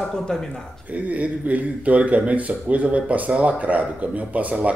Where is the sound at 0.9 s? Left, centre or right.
Right.